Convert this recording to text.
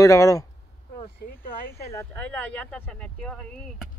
Rosito, ahí la llanta se metió ahí.